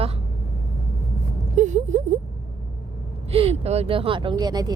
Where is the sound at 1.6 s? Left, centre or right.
Right.